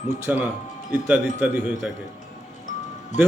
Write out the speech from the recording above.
মূর্ছনা ইত্যাদি ইত্যাদি হয়ে থাকে। দেহ।